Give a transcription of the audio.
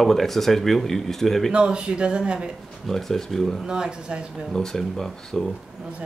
How about the exercise wheel? You still have it? No, she doesn't have it. No exercise wheel. No exercise wheel. No sand bath. So. No.